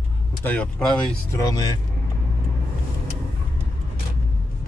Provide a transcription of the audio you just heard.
Tutaj od prawej strony.